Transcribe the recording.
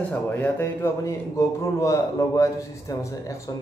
চাব, ইয়াতে এইটো আপুনি GoPro লগোৱা এইটো চিষ্টেম আছে, একশ্যন।